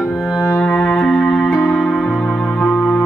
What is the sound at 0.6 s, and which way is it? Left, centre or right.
Music, centre.